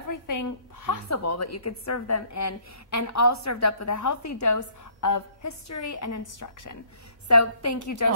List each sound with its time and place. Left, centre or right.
0.1 s a woman's voice: left